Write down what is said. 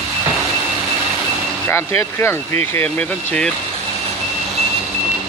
การ test เครื่อง PK Metal Sheet.